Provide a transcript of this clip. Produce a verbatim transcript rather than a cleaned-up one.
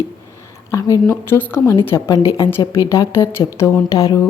ఆవిడను చూసుకోమని చెప్పండి అని చెప్పి డాక్టర్ చెప్తూ ఉంటారు.